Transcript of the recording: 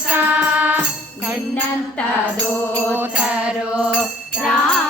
ನಿನ್ನಂತ ದೂತರು. ರಾಮ.